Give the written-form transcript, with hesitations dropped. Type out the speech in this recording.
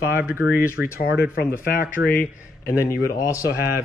5 degrees retarded from the factory, and then you would also have